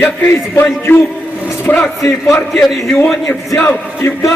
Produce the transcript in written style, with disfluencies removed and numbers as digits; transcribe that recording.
Якийсь бандюк з фракції Партії регіонів взяв і вдарив.